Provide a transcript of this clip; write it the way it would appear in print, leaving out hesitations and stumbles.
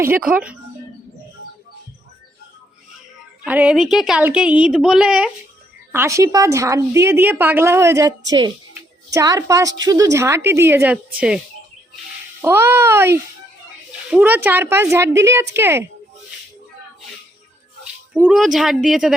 কর। আর এদিকে কালকে ঈদ বলে আশিপা ঝাড় দিয়ে দিয়ে পাগলা হয়ে যাচ্ছে, চারপাশ শুধু ঝাঁটই দিয়ে যাচ্ছে। ওই পুরো চারপাশ ঝাড় দিলি আজকে, পুরো ঝাড় দিয়েছে।